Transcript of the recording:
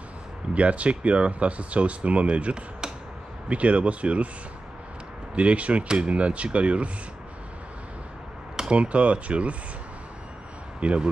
Gerçek bir anahtarsız çalıştırma mevcut. Bir kere basıyoruz. Direksiyon kilidinden çıkarıyoruz. Kontağı açıyoruz. Yine burada.